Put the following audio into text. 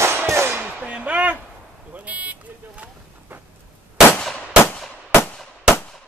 Hey, stand by. Do what now?